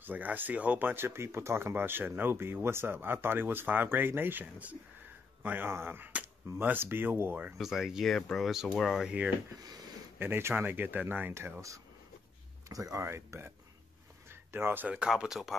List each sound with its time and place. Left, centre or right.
0.0 s speech: right
7.5 s speech: centre
10.1 s speech: right
13.0 s speech: right
15.0 s speech: centre